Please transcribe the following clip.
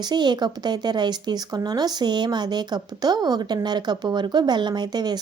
ఏ కప్పుతో అయితే rice తీసుకున్నానో same అదే కప్పుతో 1.5 కప్పు వరకు బెల్లం అయితే.